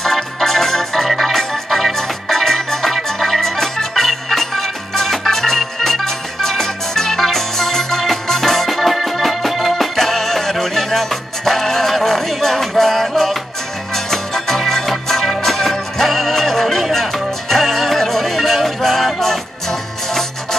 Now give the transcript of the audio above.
Karolina, Karolina, úgy várlak. Karolina, Karolina, úgy várlak.